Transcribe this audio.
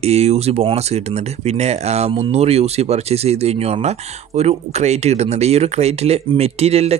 UC bonus കിട്ടുന്നുണ്ട്. പിന്നെ 300 UC purchase ചെയ്ത് കഴിഞ്ഞു പറഞ്ഞാൽ ഒരു ക്രേറ്റ് കിട്ടുന്നുണ്ട്. ഈ ഒരു ക്രേറ്റിൽ മെറ്റീരിയലിന്റെ